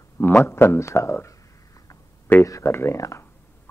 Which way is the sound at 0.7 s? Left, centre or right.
Left.